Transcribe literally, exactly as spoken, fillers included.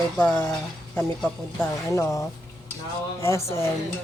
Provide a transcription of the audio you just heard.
Pa kami papuntang ano, S M.